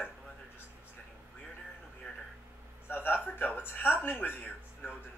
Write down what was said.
The weather just keeps getting weirder and weirder. South Africa, what's happening with you? Snowed in.